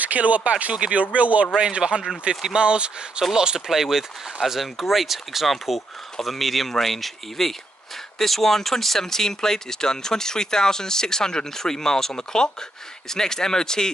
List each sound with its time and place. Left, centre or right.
0.0 s speech: right; by 13.9 s centre